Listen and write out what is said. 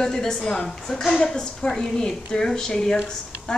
Go through this alone, so come get the support you need through Shady Oaks.